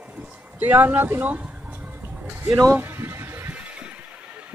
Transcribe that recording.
Ito yung ano natin, oh. You know.